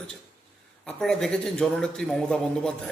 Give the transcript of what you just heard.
আপনারা দেখেছেন জননেত্রী মমতা বন্দ্যোপাধ্যায়।